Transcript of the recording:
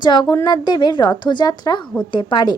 জগন্নাথ দেবের রথযাত্রা হতে পারে।